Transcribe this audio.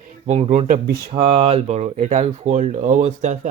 এবং ড্রোনটা বিশাল বড়। এটা আমি ফোল্ড অবস্থা আছে।